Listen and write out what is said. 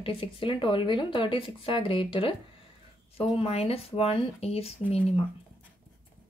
36-ലും 12-ലും 36 ആ greater. So -1 is minima.